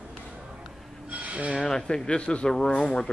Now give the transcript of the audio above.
And I think this is the room where the